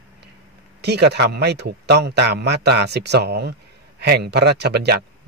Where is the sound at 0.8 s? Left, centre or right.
Right.